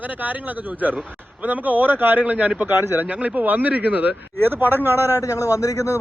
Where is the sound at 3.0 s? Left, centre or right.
Right.